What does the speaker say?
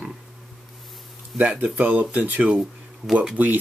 That developed into what we